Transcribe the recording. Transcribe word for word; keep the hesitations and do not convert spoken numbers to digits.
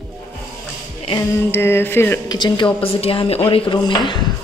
And फिर kitchen के opposite यहाँ में और एक रूम है।